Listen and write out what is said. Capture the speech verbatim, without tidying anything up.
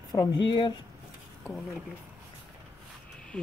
From here, go a little bit.